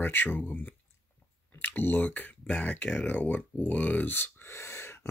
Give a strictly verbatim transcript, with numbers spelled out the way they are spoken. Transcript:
Retro look back at uh, what was.